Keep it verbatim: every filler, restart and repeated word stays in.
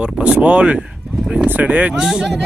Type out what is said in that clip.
ஒரு first ball inside edge.